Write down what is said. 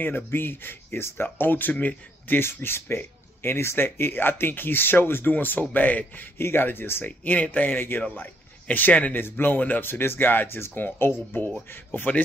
A B is the ultimate disrespect. And it's that I think his show is doing so bad, he got to just say anything to get a like. And Shannon is blowing up, so this guy just going overboard. But for this